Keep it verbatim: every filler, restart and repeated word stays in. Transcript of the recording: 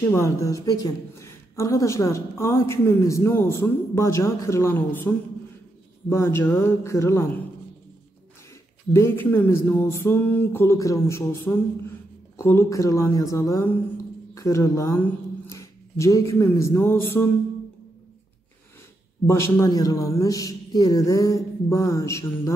Vardır. Peki arkadaşlar, A kümemiz ne olsun? Bacağı kırılan olsun. Bacağı kırılan. B kümemiz ne olsun? Kolu kırılmış olsun. Kolu kırılan yazalım. Kırılan. C kümemiz ne olsun? Başından yaralanmış. Diğeri de başından.